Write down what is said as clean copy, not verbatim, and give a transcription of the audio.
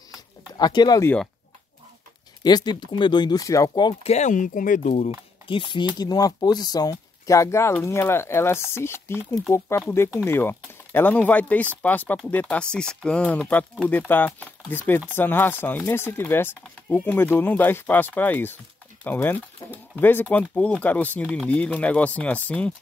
Aquele ali, ó. Esse tipo de comedor industrial, qualquer um comedouro que fique numa posição que a galinha ela se estica um pouco para poder comer, ó. Ela não vai ter espaço para poder estar ciscando, para poder estar desperdiçando ração. E nem se tivesse, o comedor não dá espaço para isso. Estão vendo? De vez em quando pula um carocinho de milho, um negocinho assim.